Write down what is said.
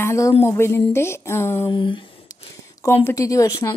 അത് മൊബൈലിന്റെ കോമ്പറ്റീറ്റീവ് വെർഷനാണ്.